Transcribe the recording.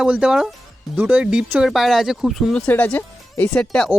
বলতে পারো। দুটোই ডিপ চোখের পায়রা আছে, খুব সুন্দর সেট আছে এই সেটটা।